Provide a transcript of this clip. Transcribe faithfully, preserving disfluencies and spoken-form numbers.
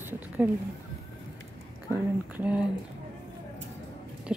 От Calvin, Calvin Klein.